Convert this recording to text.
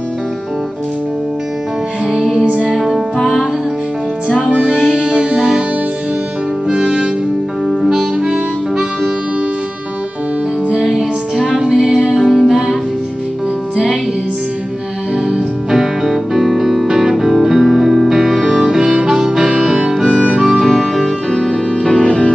The haze at the bar, he told me that the day is coming back, the day is enough.